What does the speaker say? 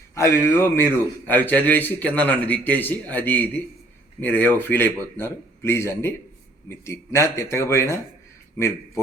అవి ఏవో మీరు అవి చదివేసి కింద నన్ను తిట్టేసి అది ఇది మీరు ఏవో ఫీల్ అయిపోతున్నారు. ప్లీజ్ అండి, మీరు తిట్టినా తిట్టకపోయినా మీరు.